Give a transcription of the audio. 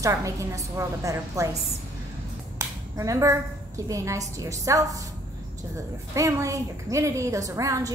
Start making this world a better place. Remember, keep being nice to yourself, to your family, your community, those around you.